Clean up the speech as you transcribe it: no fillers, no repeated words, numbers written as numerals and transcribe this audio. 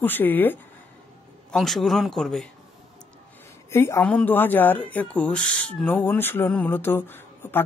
21-এ অংশগ্রহণ করবে। এই আমন 2021 নৌ অনুশীলন মূলত।